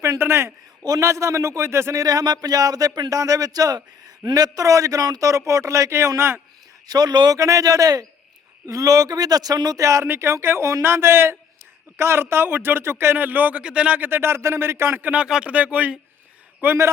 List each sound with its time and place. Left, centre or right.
0.2 s a man's voice: right
2.0 s speech: right
5.3 s a man's voice: right
6.8 s speech: right
7.3 s speech: right
13.1 s speech: right
15.1 s speech: centre